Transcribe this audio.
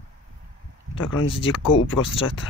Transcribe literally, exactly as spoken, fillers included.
Takhle s dírkou uprostřed.